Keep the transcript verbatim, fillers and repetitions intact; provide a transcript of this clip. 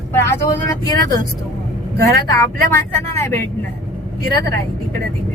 पण आजूबाजूला फिरत असतो. घरात आपल्या माणसांना नाही भेटणार, फिरत राहील तिकडे तिकडे.